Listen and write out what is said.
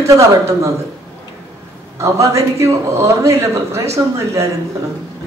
ഇട്ടതാ വെട്ടുന്നത്. അപ്പൊ അതെനിക്ക് ഓർമ്മയില്ല, പ്രിപ്പറേഷൻ ഒന്നും ഇല്ലായിരുന്നു.